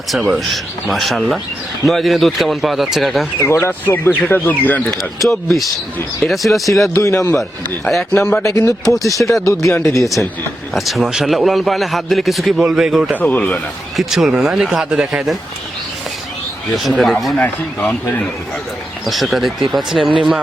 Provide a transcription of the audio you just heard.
বাচ্চা বয়স মাশাআল্লাহ। 9 দিনে দুধ কেমন পাওয়া যাচ্ছে কাকা? গোটা 24 লিটার দুধ গ্যারান্টি থাকবে। 24। এটা ছিল সিলার 2 নাম্বার, আর 1 নাম্বারটা কিন্তু 25 লিটার দুধ গ্যারান্টি দিয়েছেন। আচ্ছা মাশাআল্লাহ। উলান পানে হাত দিলে কিছু কি বলবে এই গরুটা? তো বলবে না, কিচ্ছু বলবে না। একটু হাতে দেখাই দেন। দর্শকরা দহন করে নিতে পারবে। দর্শকরা দেখতেই পাচ্ছেন এমনি মা।